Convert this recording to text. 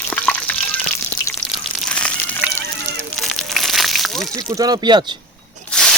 দিচ্ছি কুচানো পেঁয়াজ।